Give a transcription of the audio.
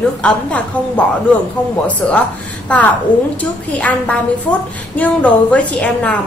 Nước ấm và không bỏ đường, không bỏ sữa và uống trước khi ăn 30 phút. Nhưng đối với chị em nào